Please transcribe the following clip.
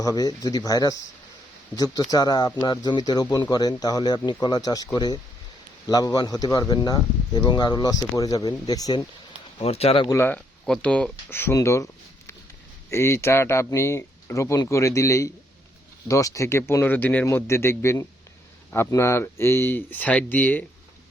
হবে। যদি ভাইরাস যুক্ত চারা আপনার জমিতে রোপণ করেন, তাহলে আপনি কলা চাষ করে লাভবান হতে পারবেন না এবং আরও লসে পড়ে যাবেন। দেখছেন আমার চারাগুলা কত সুন্দর। এই চারাটা আপনি রোপণ করে দিলেই 10 থেকে 15 দিনের মধ্যে দেখবেন আপনার এই সাইড দিয়ে।